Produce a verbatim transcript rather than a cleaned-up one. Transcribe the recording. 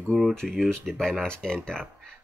Guru to use the Binance Earn tab.